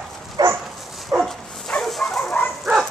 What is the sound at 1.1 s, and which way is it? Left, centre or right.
Dog, right.